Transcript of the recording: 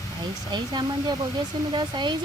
사이즈 한번 재보겠습니다. 사이즈.